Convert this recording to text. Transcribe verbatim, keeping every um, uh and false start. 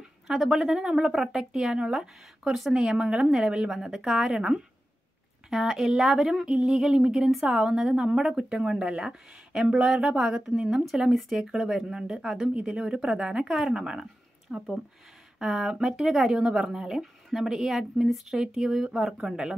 അതുപോലെ തന്നെ നമ്മളെ പ്രൊട്ടക്റ്റ് ചെയ്യാനുള്ള കുറച്ച് നിയമങ്ങളും നിലവിൽ വന്നത്. കാരണം എല്ലാവരും ഇല്ലീഗൽ ഇമിഗ്രൻസ് ആവുന്നത് നമ്മുടെ കുറ്റം കൊണ്ടല്ല, എംപ്ലോയറുടെ ഭാഗത്ത് നിന്നും ചില മിസ്റ്റേക്കുകൾ വരുന്നുണ്ട്. അതും ഇതിലൊരു പ്രധാന കാരണമാണ്. അപ്പം മറ്റൊരു കാര്യമെന്ന് പറഞ്ഞാൽ നമ്മുടെ ഈ അഡ്മിനിസ്ട്രേറ്റീവ് വർക്കുണ്ടല്ലോ.